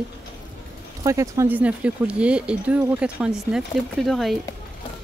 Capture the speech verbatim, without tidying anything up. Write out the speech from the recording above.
trois quatre-vingt-dix-neuf le collier et deux euros quatre-vingt-dix-neuf les boucles d'oreilles.